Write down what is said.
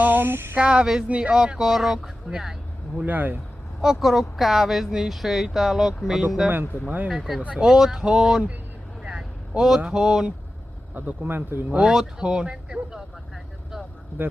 Kávézni akarok. Не гуляє. Akarok kávézni, sétálok, minden. А документи має він коло себе? Otthon. Otthon. А документи він має? Otthon. Де?